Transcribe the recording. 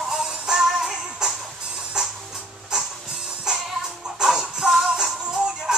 Well, I should probably warn you.